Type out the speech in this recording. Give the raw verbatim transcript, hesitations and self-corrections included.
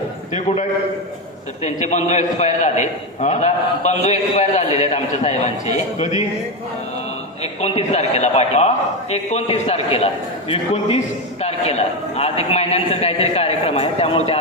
ते कुठं आहे? तर त्यांचे बंधू एक्सपायर झाले. हा? आता बंधू एक्सपायर झालेले आहेत आमच्या साहेबांचे. कधी? एकोणतीस तारखेला पाठी. हा? एकोणतीस तारखेला. एकोणतीस तारखेला. आज एक महिन्यांचा काहीतरी कार्यक्रम आहे, त्यामुळे ते.